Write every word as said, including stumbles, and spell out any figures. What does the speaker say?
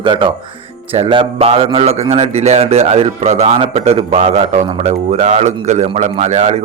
കേട്ടോ. ചില ഭാഗങ്ങളിലൊക്കെ ഇങ്ങനെ ഡിലേ ഉണ്ട്. അതിൽ പ്രധാനപ്പെട്ട ഒരു ഭാഗമാട്ടോ നമ്മുടെ ഊരാളുങ്കൽ, നമ്മളെ മലയാളികൾ.